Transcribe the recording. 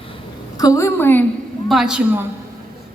Коли ми бачимо